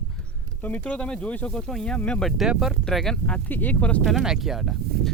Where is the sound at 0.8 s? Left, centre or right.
Left.